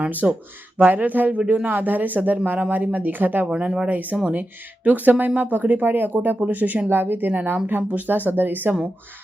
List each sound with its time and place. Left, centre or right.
0.1 s speech: right
1.4 s speech: centre
1.6 s speech: right
3.5 s speech: centre
3.8 s speech: right